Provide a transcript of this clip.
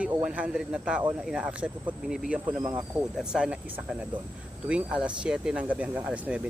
O 100 na tao na ina-accept ko po at binibigyan po ng mga code at sana isa ka na doon. Tuwing alas 7 ng gabi hanggang alas 9.